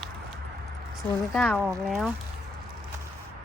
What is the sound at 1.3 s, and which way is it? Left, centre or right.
Speech, centre.